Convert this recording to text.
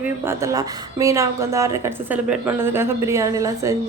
பார்த்தலாம். மீனாவுக்கு வந்து ஆர்டர் கிடச்சி செலிப்ரேட் பண்ணதுக்காக பிரியாணிலாம் செஞ்சு.